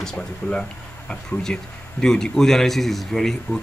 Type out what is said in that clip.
This particular project. Though the audio analysis is very